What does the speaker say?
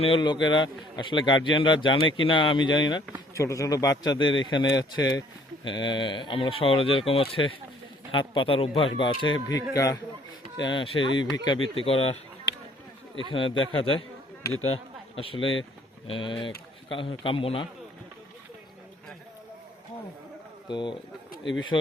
লোকেরা আসলে গার্জিয়ানরা জানে কিনা আমি জানি না। ছোট ছোট বাচ্চাদের এখানে হচ্ছে আমরা শহরে যেরকম হচ্ছে হাত পাতার অভ্যাস বা আছে ভিক্ষা, সেই ভিক্ষাবৃত্তি করা এখানে দেখা যায়, যেটা আসলে কাম্য না। তো এ বিষয়ে।